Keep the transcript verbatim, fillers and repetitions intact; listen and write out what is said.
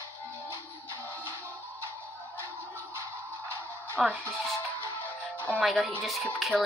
Oh, he's just... Oh my god, he just kept killing.